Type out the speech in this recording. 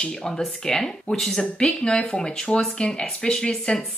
On the skin, which is a big no for mature skin, especially since